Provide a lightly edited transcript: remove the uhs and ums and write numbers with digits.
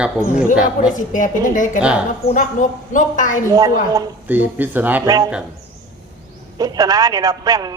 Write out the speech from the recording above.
ครับผมมีโอกาส หรือว่าผู้ใดสิแปลเป็นจังไดก็ได้เนาะปู่เนาะ นกตายหนึ่งตัว ตีปริศนาไปนำกัน ปริศนานี่ล่ะแบ่ง